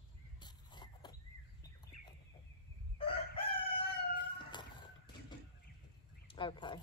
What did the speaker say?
Okay.